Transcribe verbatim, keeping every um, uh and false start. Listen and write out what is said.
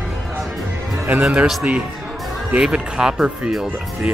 And then there's the David Copperfield Theater.